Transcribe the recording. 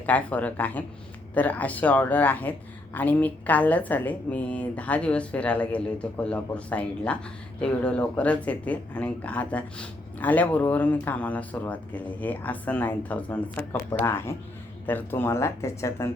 काय फरक आहे. तर अशी ऑर्डर आहेत आणि मी कालच आले. मी 10 दिवस फिरायला गेले होते कोल्हापूर साईडला. ते व्हिडिओ लवकरच येतील. आणि आता आल्याबरोबर मी कामाला सुरुवात केली. हे असं 9000चा कपडा आहे, तर तुम्हाला त्याच्यात.